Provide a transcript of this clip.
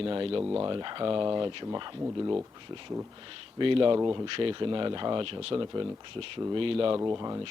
İlallah el-Hac Mahmud Lof Kusesur ve ila ruhu Şeyhina el-Hac Hasan Efendi Kusesur ve ila ruhani.